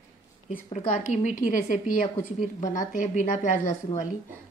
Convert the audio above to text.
इस प्रकार की मीठी रेसिपी या कुछ भी बनाते हैं बिना प्याज लहसुन वाली।